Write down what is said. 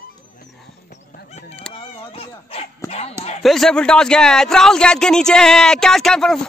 फिर से full toss गेंद, राहुल गेंद के नीचे है, कैच।